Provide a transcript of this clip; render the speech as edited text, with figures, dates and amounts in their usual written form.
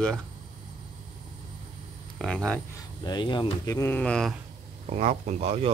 Các bạn thấy, để mình kiếm con ốc mình bỏ vô.